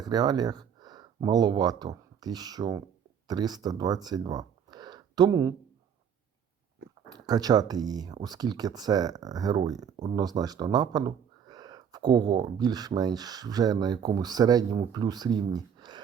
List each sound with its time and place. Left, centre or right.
0.0 s speech: centre
7.1 s speech: centre